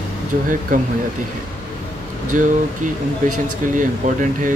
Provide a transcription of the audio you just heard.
जो है कम हो जाती है, जो कि उन पेशेंट्स के लिए इम्पोर्टेंट है।